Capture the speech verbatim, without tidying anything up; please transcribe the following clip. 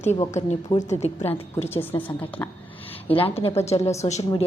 ప్రతి ఒక్కరిని పూర్తి దిగ్భ్రాంతికి గురిచేసిన సంఘటన. ఇలాంటి నేపథ్యంలో సోషల్ మీడియా.